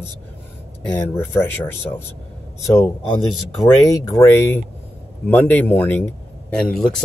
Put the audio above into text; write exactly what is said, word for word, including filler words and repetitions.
And refresh ourselves. So on this gray, gray Monday morning, and it looks